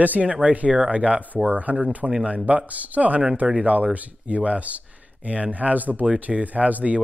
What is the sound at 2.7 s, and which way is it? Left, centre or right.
Speech, right.